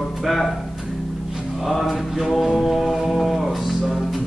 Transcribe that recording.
Back on your son.